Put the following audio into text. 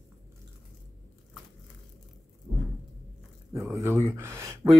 여기 뭐.